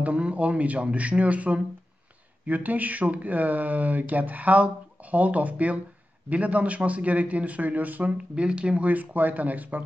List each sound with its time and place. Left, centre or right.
0.0 s a man's voice: right